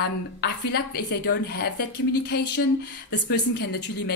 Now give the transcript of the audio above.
I feel like if they don't have that communication, this person can literally